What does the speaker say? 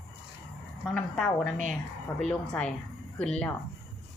มักน้ำเต้านะแม่ ข้อยไปลงใส่ ขึ้นแล้ว